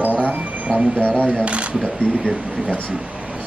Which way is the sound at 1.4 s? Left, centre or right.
Right.